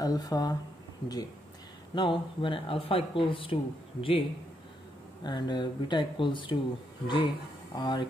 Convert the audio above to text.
Alpha j. Now when alpha equals to j and beta equals to j, r.